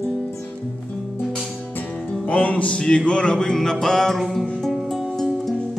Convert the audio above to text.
Он с Егоровым на пару.